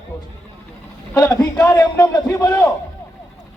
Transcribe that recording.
અને અધિકાર એમને નથી મળ્યો.